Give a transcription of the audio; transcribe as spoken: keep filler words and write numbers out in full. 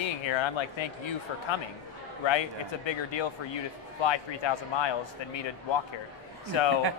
Being here. And I'm like, thank you for coming, right? Yeah. It's a bigger deal for you to fly three thousand miles than me to walk here. So.